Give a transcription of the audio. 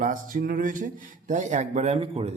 Plus চিহ্ন রয়েছে, তাই একবারে আমি করে।